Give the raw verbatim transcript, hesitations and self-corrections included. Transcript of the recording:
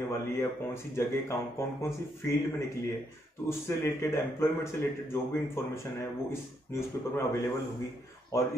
वाली है, कौन सी जगह कौन कौन कौन सी फील्ड में निकली है, तो उससे रिलेटेड एम्प्लॉयमेंट से रिलेटेड जो भी इंफॉर्मेशन है वो इस न्यूज़पेपर में अवेलेबल होगी। और।